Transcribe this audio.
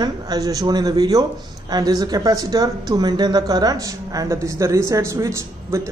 As shown in the video, and this is a capacitor to maintain the current, and this is the reset switch with